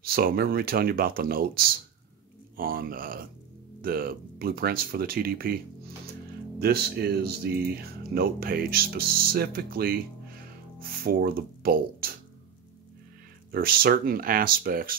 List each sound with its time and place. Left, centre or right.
0.0 s speech: right
6.6 s speech: right
13.5 s speech: right